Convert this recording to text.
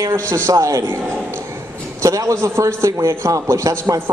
Society. So that was the first thing we accomplished. That's my